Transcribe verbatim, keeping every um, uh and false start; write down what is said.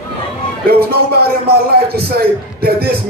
There was nobody in my life to say that this